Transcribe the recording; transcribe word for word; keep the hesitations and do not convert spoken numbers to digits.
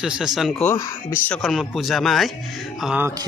एसोसिएसनको विश्वकर्मा पूजामा है।